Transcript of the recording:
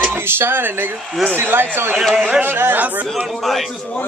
You shining, nigga. I see lights on you, nigga. You shining, bro. One bite.